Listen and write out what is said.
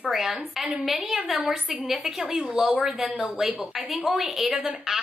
Brands, and many of them were significantly lower than the label. I think only 8 of them